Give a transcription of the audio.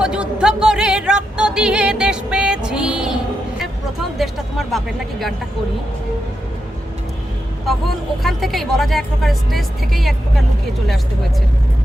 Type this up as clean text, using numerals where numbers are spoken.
যুদ্ধ করে রক্ত দিয়ে দেশ পেয়েছি। প্রথম দেশটা তোমার বাপের নাকি গানটা করি, তখন ওখান থেকেই বলা যায় এক প্রকার স্টেজ থেকেই এক প্রকার লুকিয়ে চলে আসতে হয়েছে।